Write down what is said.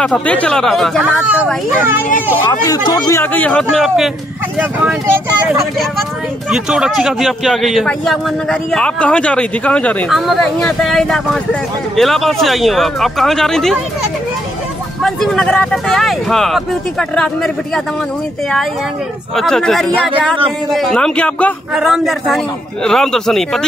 था, तेज चला रहा था। चला तो भाई। तो आपकी चोट भी आ गई है हाथ में आपके? ये चोट अच्छी खासी आपकी आ गई है। भैया नगरिया। आप कहाँ जा रही थी, कहाँ जा रही थी? हम यहाँ से इलाहाबाद से। इलाहाबाद से आई हो आप। आप कहाँ जा रही थी? बंसिंह नगर आते थे आए। हाँ। और ब्यूटी कट रात मेरी बिटिया दमन हुई थे आए हैंगे। अच्छा। नगरिया जाते हैं। नाम क्या आपका? राम दर्शनी। राम दर्शनी। पति।